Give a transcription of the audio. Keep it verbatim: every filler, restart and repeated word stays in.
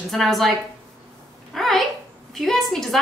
And I was like, all right, if you ask me design